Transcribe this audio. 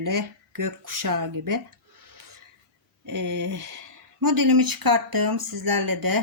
Gökkuşağı gibi. Modelimi çıkarttım. Sizlerle de.